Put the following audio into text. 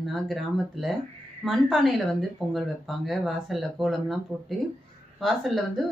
கிராமத்தில் மண்பானையில் வந்து பொங்கல் வைப்பாங்க. வாசலில் கோலம்லாம் போட்டு வாசலில் வந்து.